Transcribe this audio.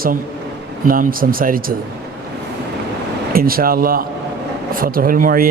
നാം സംസാരിച്ചത്. ഇൻഷാ അല്ലാഹ് ഫത്ഹുൽ മുഈൻ.